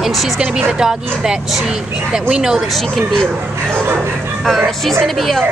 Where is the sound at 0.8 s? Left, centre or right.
Centre.